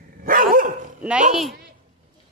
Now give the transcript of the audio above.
नहीं।